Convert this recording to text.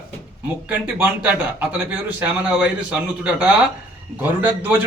ముక్కంటి బంటట. అతని పేరు శమన వైరి సన్నుతుడట. గరుడధ్వజుడు.